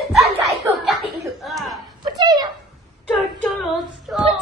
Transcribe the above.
I got you, got you. Potato.